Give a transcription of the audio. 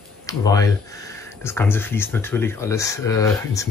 Weil das Ganze fließt natürlich alles ins